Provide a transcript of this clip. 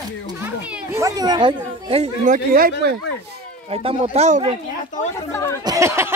Ay, ey, no aquí hay, pues. Ahí están botados, pues.